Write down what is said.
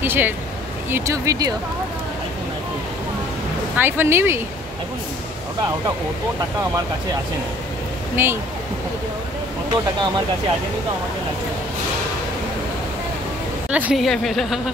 কিসের YouTube video? IPhone নিবি? IPhone ওটা অত টাকা আমার কাছে আসে না। নেই। অত টাকা আমার কাছে আসেনি, তো আমাকে লাগবে। नहीं है मेरा।